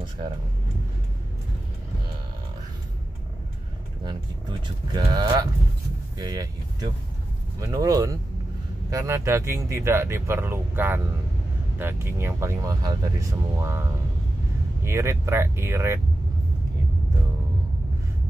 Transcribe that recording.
Sekarang. Nah, dengan gitu juga biaya hidup menurun karena daging tidak diperlukan. Daging yang paling mahal dari semua. Irit rek, irit gitu.